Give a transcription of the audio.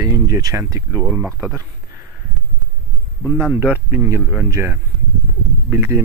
İnce çentikli olmaktadır. Bundan 4000 yıl önce bildiğim.